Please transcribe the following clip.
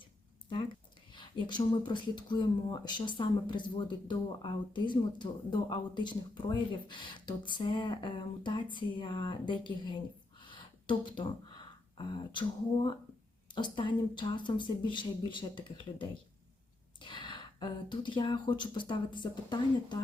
Так? Якщо ми прослідкуємо, що саме призводить до аутизму, то до аутичних проявів, то це мутація деяких генів. Тобто, чого останнім часом все більше і більше таких людей. Тут я хочу поставити запитання.